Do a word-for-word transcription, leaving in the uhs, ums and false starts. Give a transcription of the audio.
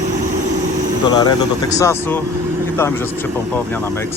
Do Laredo, do Teksasu i tam już jest przepompownia na Meksyk.